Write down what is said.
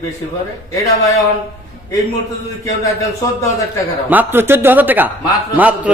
বেশি পড়ে। এটা ভাই এখন এই মুহূর্তে যদি কেউ নেয় তাহলে 14,000 টাকা রাখবো। মাত্র 14,000 টাকা। মাত্র। মাত্র।